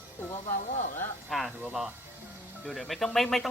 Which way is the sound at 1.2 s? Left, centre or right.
Centre.